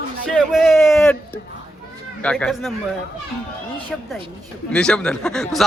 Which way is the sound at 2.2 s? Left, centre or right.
Centre.